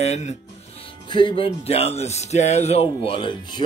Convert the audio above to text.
Creeping down the stairs, oh what a joy.